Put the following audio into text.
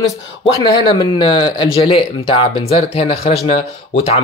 واحنا هنا من الجلاء متاع بنزرت هنا خرجنا.